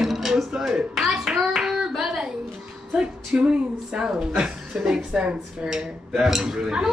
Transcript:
That was tight. My turn, baby. It's like too many sounds to make sense for. That was really neat.